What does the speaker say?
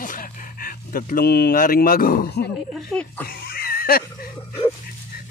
Tatlong haring mago.